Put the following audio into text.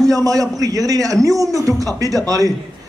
ရမာယပရိယေနဲ့ အမျိုးမျိုးဒုက္ခပေးတတ်ပါတယ်။